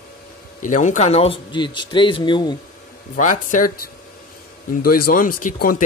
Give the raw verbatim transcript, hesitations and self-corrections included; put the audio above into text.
Ele é um canal de, de três mil watts, certo? Em dois ohms. O que que acontece?